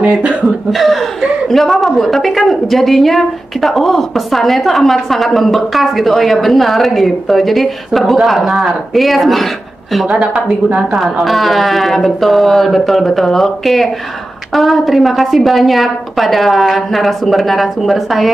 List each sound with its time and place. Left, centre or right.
0.7 s a woman's voice: centre
10.0 s speech: centre
10.9 s a woman's voice: centre